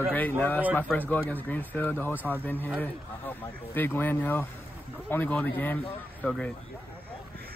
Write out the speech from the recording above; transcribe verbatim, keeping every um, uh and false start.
Great, now that's my first goal against Greenfield the whole time I've been here. Big win, you know. Only goal of the game. Felt great.